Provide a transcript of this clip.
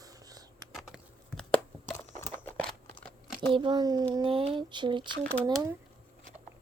이번에 줄 친구는.